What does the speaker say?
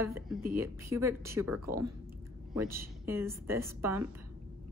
The pubic tubercle, which is this bump.